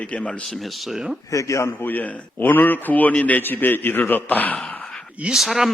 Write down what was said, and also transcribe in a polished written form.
말씀했어요. 회개한 후에 오늘 구원이 내 집에 이르렀다. 이 사람.